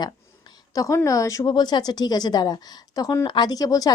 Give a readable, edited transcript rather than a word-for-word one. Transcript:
তখন শুভ বলছে আচ্ছা ঠিক আছে দাঁড়া। তখন আদিকে বলছে।